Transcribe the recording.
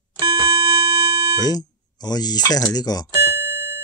我 effect 係呢個。